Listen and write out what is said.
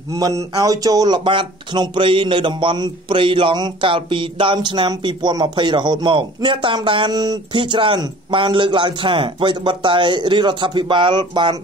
មិនឲ្យចូលល្បាតក្នុងព្រៃនៅតំបន់ព្រៃឡង់កាលពីដើមឆ្នាំ2020រហូតមក។ អ្នកតាមដានភាគច្រើនបានលើកឡើងថា អ្វីត្បិតតែរាជរដ្ឋាភិបាលបាន